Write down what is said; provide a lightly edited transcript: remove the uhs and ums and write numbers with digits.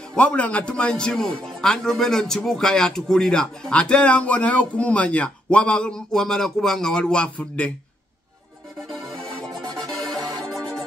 Wabula nga tumanyi kimu, Andrew Benon Kibuuka yatukulira, ate era ng'onaye okumumanya wamala kubanga waliwo afudde.